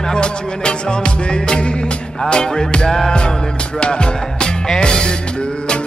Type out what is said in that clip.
Caught you in his arms, baby, I break down and cry. And it looks.